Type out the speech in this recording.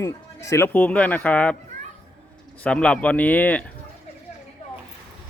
ศิลภูมิด้วยนะครับ สำหรับวันนี้